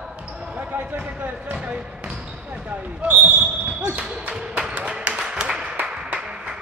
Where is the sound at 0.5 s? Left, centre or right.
Right.